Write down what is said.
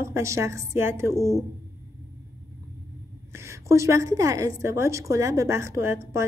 و شخصیت او. خوشبختی در ازدواج کلا به بخت و اقبال.